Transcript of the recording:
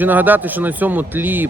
Нагадати, що на цьому тлі.